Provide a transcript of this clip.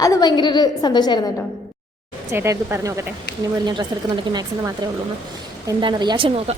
അത് ഭയങ്കര ഒരു സന്തോഷമായിരുന്നു കേട്ടോ. ചേട്ടാ പറഞ്ഞു നോക്കട്ടെ, ഇനി മുതൽ ഞാൻ ഡ്രസ്സ് എടുക്കുന്നുണ്ടെങ്കിൽ മാക്സിന് മാത്രമേ ഉള്ളൂ എന്ന്. എന്താണ് റിയാക്ഷൻ നോക്കാം.